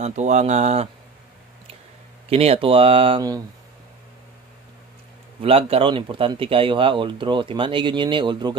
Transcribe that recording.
Ang tuang kini atuang vlog karon importante kayo ha, all draw. Timan-ay gyud ni all draw.